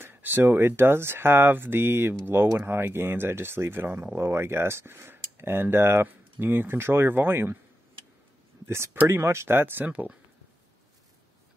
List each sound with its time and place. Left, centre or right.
0.0 s speech: right
8.6 s speech: right
9.8 s speech: right